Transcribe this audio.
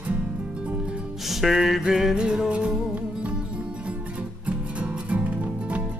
Saving it all.